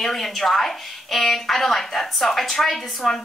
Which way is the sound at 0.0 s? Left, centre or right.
Centre.